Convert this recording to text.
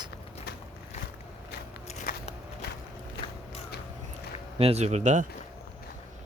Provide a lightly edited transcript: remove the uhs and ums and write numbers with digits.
Ne yazıyor burada?